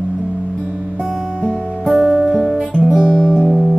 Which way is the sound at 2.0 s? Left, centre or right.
Centre.